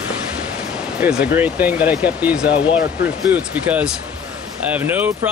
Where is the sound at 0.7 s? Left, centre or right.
Centre.